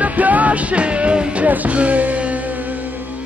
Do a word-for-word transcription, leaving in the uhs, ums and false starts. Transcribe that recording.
Pure shield just.